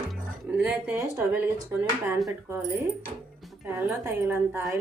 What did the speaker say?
ముందుగా అయితే స్టవ్ వెలిగించుకొని ప్యాన్ పెట్టుకోవాలి. ఆ ప్యాన్లో తగినంత ఆయిల్.